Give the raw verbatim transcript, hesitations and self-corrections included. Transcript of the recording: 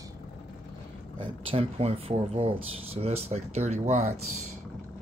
At ten point four volts, so that's like thirty watts.